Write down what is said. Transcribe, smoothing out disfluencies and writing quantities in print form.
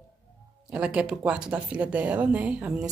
Ela quer pro quarto da filha dela, né? A menina.